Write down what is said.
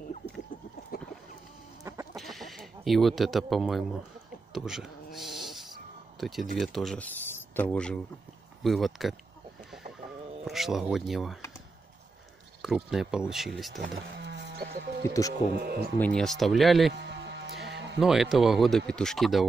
И вот это, по-моему, тоже. Вот эти две тоже с того же выводка прошлогоднего. Крупные получились тогда. Петушков мы не оставляли. Но этого года петушки довольно.